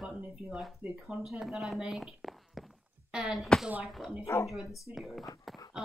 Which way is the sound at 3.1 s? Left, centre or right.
Centre.